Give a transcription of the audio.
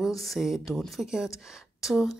Will say, don't forget to